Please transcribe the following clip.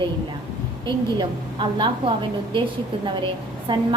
എങ്കിലും അല്ലാഹു അവൻ ഉദ്ദേശിക്കുന്നവരെ.